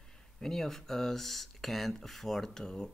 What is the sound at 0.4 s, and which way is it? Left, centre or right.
Speech, centre.